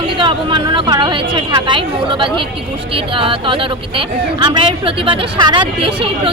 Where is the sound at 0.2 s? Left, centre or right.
Centre.